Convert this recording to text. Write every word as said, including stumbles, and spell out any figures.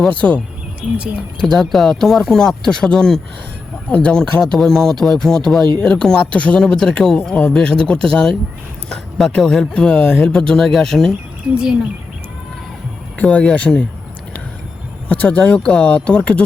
পারছো? জি। তো যাক, আহ, তোমার কোনো আত্মীয় স্বজন, যেমন খালাতো ভাই, মামাতো ভাই, ফুফাতো ভাই, এরকম আত্মীয় স্বজনের ভিতরে কেউ আহ, বিয়ে শাদী করতে চায় বা কেউ হেল্প হেল্পের জন্য এগিয়ে আসেনি? জি না। কেউ এগিয়ে আসেনি। আচ্ছা, যাই হোক, আহ, তোমার কি?